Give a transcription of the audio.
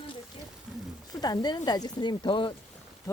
숫 안 되는데 아직 선생님 더.